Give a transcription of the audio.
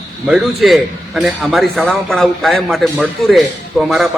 મળ્યું છે અને અમારી શાળામાં પણ આવું કાયમ માટે મળતું રહે તો અમારા.